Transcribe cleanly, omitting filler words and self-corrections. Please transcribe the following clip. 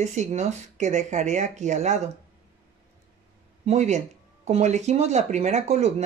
De signos que dejaré aquí al lado. Muy bien, como elegimos la primera columna,